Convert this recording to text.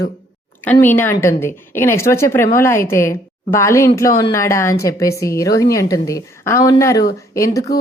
అని మీనా అంటుంది. ఇక నెక్స్ట్ వచ్చే ప్రెమోలో అయితే బాలు ఇంట్లో ఉన్నాడా అని చెప్పేసి రోహిణి అంటుంది. ఆ ఉన్నారు, ఎందుకు?